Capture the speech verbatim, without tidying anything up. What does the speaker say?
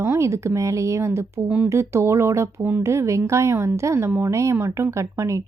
இதுக்கு மேலேயே வந்து பூண்டு, தோலோட பூண்டு, வெங்காயம் வந்து அந்த முனையை மட்டும் கட் பண்ணிவிட்டு.